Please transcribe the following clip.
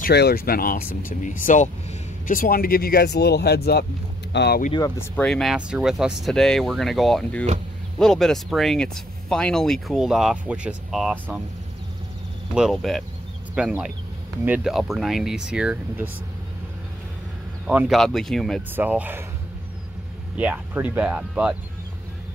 Trailer's been awesome to me. So just wanted to give you guys a little heads up. We do have the Spraymaster with us today. We're gonna go out and do a little bit of spraying. It's finally cooled off, which is awesome. Little bit. It's been like mid to upper 90s here and just ungodly humid. So yeah, pretty bad. But